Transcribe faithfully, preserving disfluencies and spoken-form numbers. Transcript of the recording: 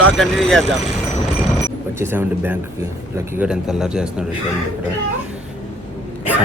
Continue చేద్దాం. వచ్చేసామండి బ్యాంక్కి. లక్కీ గడు ఎంత అల్లరి చేస్తున్నాడు చూడండి ఇక్కడ.